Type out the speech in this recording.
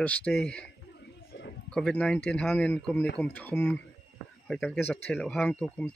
Day COVID-19 hangin kum nih kum thum hoihtak kizat theih loh hang tu kum.